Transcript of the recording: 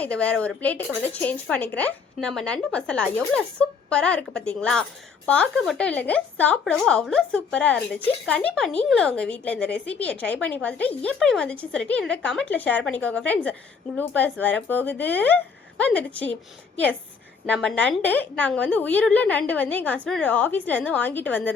இதை வேறு ஒரு பிளேட்டுக்கு வந்து சேஞ்ச் பண்ணிக்கிறேன். நம்ம நண்டு மசாலா எவ்வளோ சூப்பராக இருக்குது பார்த்தீங்களா? பார்க்க மட்டும் இல்லைங்க, சாப்பிடவும் அவ்வளோ சூப்பராக இருந்துச்சு. கண்டிப்பாக நீங்களும் உங்கள் வீட்டில் இந்த ரெசிபியை ட்ரை பண்ணி பார்த்துட்டு எப்படி வந்துச்சு சொல்லிட்டு என்னோட கமெண்ட்டில் ஷேர் பண்ணிக்கோங்க ஃப்ரெண்ட்ஸ். ப்ளூப்பர்ஸ் வரப்போகுது, வந்துடுச்சு. எஸ், நம்ம நண்டு நாங்கள் வந்து உயிருள்ள நண்டு வந்து எங்கள் ஹஸ்பண்டோட ஆஃபீஸ்லேருந்து வாங்கிட்டு வந்து.